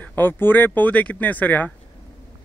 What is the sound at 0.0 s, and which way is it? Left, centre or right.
Speech, left.